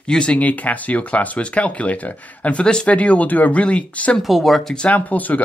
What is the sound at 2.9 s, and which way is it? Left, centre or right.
Speech, left.